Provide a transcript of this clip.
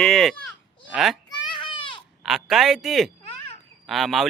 ए आ? अक्का आहे ती. हा माऊली.